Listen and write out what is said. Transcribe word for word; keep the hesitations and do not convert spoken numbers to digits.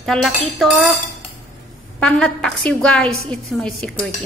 Talakitok. Pangat paksiw guys. It's my secret.